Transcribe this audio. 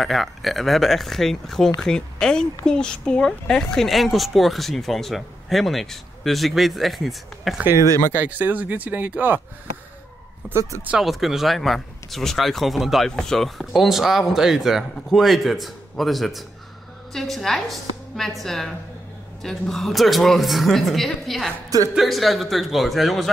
Ja, we hebben echt gewoon geen enkel spoor. Echt geen enkel spoor gezien van ze. Helemaal niks. Dus ik weet het echt niet. Echt geen idee. Maar kijk, steeds als ik dit zie denk ik, oh, het zou wat kunnen zijn, maar het is waarschijnlijk gewoon van een duif of zo. Ons avondeten. Hoe heet het? Wat is het? Turks rijst met Turks brood. Turks brood. Met kip, ja. Turks rijst met Turks brood. Ja, jongens.